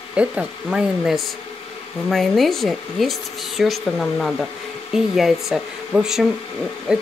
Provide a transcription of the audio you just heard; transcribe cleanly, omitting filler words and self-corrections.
Это майонез. В майонезе есть все, что нам надо. И яйца. В общем,